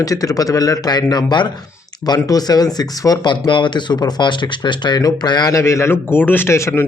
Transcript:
నుంచి తిరుపతి వెళ్ళే train number 12764 Padmavati super fast express train. ప్రయాణ వేళలు గూడూరు స్టేషన్ నుంచి.